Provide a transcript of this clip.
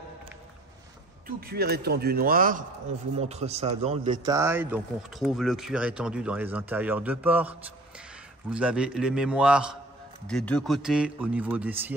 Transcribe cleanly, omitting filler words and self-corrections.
Tout cuir étendu noir, on vous montre ça dans le détail. Donc on retrouve le cuir étendu dans les intérieurs de porte. Vous avez les mémoires des deux côtés au niveau des sièges.